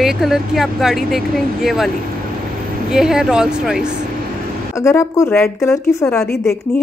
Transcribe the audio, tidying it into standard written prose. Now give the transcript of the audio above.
Grey colour की आप गाड़ी देख रहे हैं, ये वाली, ये है रोल्स रॉयस। अगर आपको रेड कलर की फरारी देखनी।